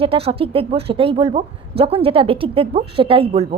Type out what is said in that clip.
যেটা সঠিক দেখব সেটাই বলবো, যখন যেটা বেঠিক দেখব সেটাই বলবো।